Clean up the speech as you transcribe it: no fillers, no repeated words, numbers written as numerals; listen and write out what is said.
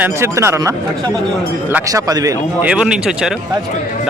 ఎంత చెప్తున్నారన్న? 1,10,000. ఏ ఊరు నుంచి వచ్చారు?